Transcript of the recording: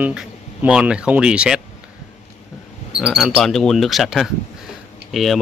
Mòn này, không rỉ sét, an toàn cho nguồn nước sạch ha. Thì.